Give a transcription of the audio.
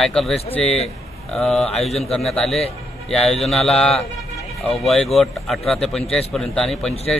Cycle रेसचे आयोजन करण्यात आले. या आयोजनाला वयोगट 18 ते 45पर्यंत आणि 45.